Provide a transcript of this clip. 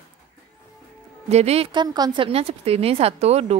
Jadi kan konsepnya seperti ini, 1, 2,